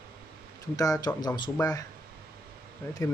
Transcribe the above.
Chúng ta chọn dòng số 3. Đấy, thêm.